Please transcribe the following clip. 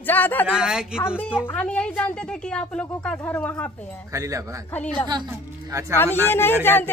ज्यादा क्या है कि दोस्तों हम यही जानते थे कि आप लोगों का घर वहाँ पे है, खलीलाबाद। खलीलाबाद। अच्छा, हम ये नहीं जानते।